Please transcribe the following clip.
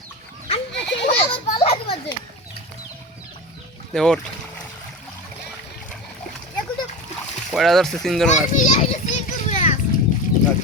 দে ওঠ। কয়টা ধরছে সিঙ্গেল মাছ?